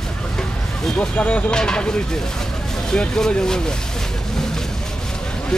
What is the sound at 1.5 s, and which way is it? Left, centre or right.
Speech, centre.